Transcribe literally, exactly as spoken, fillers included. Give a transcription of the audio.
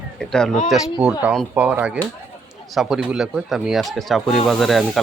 এটা হলো তেজপুর টাউন পাওয়ার আগে চাপড়ি বলে কয়। তা আমি আজকে চাপড়ি বাজারে আমি।